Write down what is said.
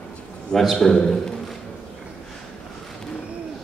Right spread.